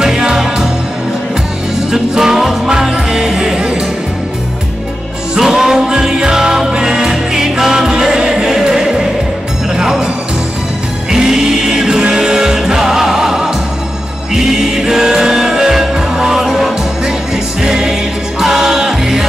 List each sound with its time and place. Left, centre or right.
0.0 s music: centre
1.9 s music: centre
5.4 s music: centre
11.1 s music: centre